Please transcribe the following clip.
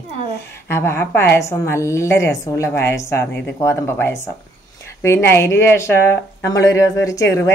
അപ്പോൾ ആ പായസം നല്ല രസമുള്ള പായസമാണ് ഇത്, ഗോതമ്പ് പായസം. പിന്നെ അതിന് ശേഷം നമ്മളൊരു ദിവസം ഒരു ചെറുപയർ.